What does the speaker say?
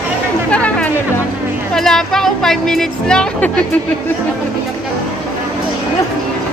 Parang ano lang. Wala pa, oh, 5 minutes lang.